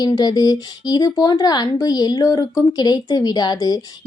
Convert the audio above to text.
இது போன்ற அன்பு எல்லோருக்கும் கிடைத்து விடாது.